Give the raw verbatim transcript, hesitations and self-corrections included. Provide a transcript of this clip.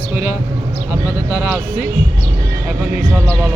করে আপনাদের দ্বারা আসছি, এখন ইনশাল্লাহ ভালো।